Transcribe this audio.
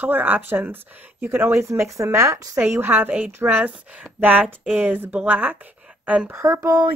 Color options. You can always mix and match. Say you have a dress that is black and purple.